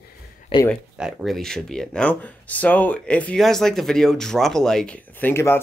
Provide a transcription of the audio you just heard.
Anyway, that really should be it now. So, if you guys like the video, drop a like, think about